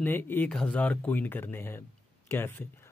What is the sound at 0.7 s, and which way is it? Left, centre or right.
Speech, left.